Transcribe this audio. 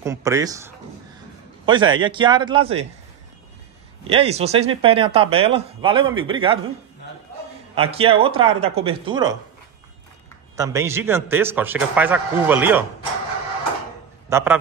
Com preço. Pois é, e aqui a área de lazer. E é isso, vocês me pedem a tabela. Valeu, meu amigo, obrigado, viu? Aqui é outra área da cobertura, ó. Também gigantesca, ó. Chega, faz a curva ali, ó. Dá pra